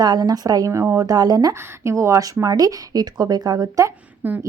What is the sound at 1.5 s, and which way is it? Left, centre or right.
Speech, right.